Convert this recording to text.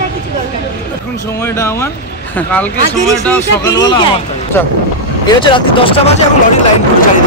এখন সময়টা আমার, কালকে সময়টা সকালবেলা আমার। আচ্ছা, এই হচ্ছে রাত্রি 10টা বাজে, এখন লরির লাইন পড়ে চারিদিকে।